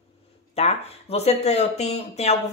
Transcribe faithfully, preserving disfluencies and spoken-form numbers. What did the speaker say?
Tá? Você tem, tem, tem algum